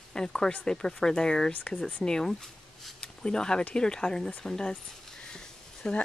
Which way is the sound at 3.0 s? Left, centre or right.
Centre.